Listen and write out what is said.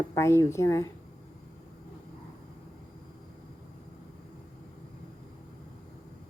ไปอยู่ใช่ไหม